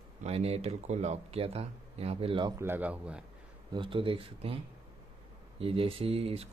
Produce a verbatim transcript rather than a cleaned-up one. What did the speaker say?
मैंने एयरटेल को लॉक किया था, यहाँ पे लॉक लगा हुआ है। दोस्तों देख सकते हैं ये जैसे ही इसको।